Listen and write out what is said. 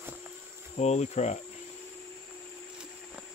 Holy crap.